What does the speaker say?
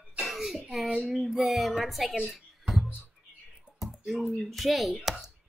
And 1 second. J.